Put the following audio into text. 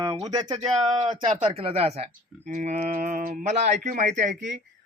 उद्याच्या ज्या 4 तारखेला जायचं आहे, मला ऐकीव माहिती आहे की.